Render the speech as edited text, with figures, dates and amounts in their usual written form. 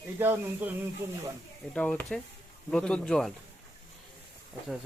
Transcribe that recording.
এটাও নতুন নতুন জোয়ান। এটা হচ্ছে নতুন জোয়ান। আচ্ছা।